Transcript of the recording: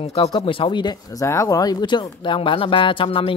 cao cấp 16 bi đấy. Giá của nó thì bữa trước đang bán là 350.